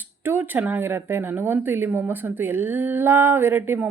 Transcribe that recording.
ಅಷ್ಟು ಚೆನ್ನಾಗಿರುತ್ತೆ. ನನಗಂತೂ ಇಲ್ಲಿ ಮೋಮೋಸ್ ಅಂತೂ ಎಲ್ಲ ವೆರೈಟಿ.